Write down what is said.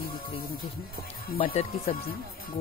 दिख रही है मुझे, मटर की सब्ज़ी।